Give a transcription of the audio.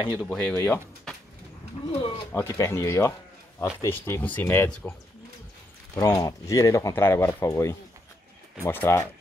Perninha do borrego aí, ó. Ó que perninha aí, ó. Ó que testículo simétrico. Pronto. Gira ele ao contrário agora, por favor, hein. Vou mostrar.